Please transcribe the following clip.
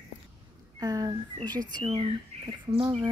A w użyciu perfumowym.